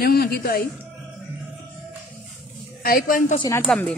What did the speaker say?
Un huequito ahí. Ahí pueden cocinar también.